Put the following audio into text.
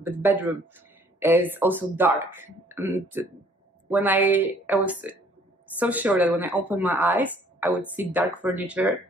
The bedroom is also dark, and when I was so sure that when I opened my eyes, I would see dark furniture.